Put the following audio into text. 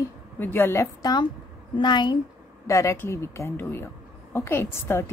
With your left arm, 9 directly we can do here. Okay, it's 30.